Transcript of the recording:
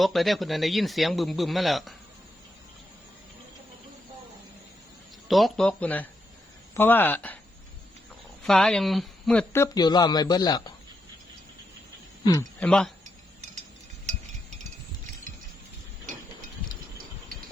ตกเลยเด้อ พุ้นน่ะ ได้ยินเสียงบึมๆ มาแล้ว ตก ตกพุ้นนะ เพราะว่าฟ้ายังมืดตึ๊บอยู่ ล้อมไว้เบิดแล้ว เห็นบ่